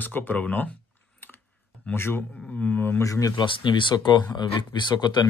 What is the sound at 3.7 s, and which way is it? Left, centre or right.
Speech, left.